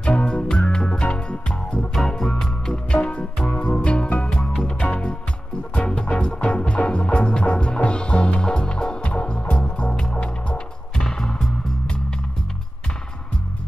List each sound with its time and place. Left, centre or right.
0.0 s music: left
2.0 s music: centre; by 5.1 s left
5.8 s music: left
11.0 s music: centre